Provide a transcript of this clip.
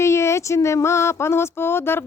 Є, чи нема, пан господар.